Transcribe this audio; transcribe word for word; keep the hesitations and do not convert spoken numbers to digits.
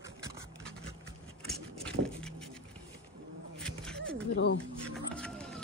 Little.